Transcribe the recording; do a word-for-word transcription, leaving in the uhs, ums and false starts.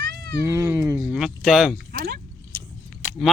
हम्म, मस्त आहे. हा ना.